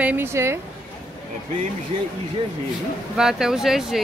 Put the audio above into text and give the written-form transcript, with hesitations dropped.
PMG. É PMG e GG, viu? Vai até o GG.